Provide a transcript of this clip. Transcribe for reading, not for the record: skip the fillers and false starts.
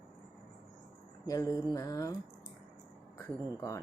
อย่าลืมนะ คลึงก่อน